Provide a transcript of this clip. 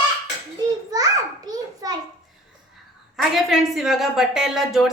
ಹಾಗೆ ಫ್ರೆಂಡ್ಸ್, ಇವಾಗ ಬಟ್ಟೆ ಎಲ್ಲ.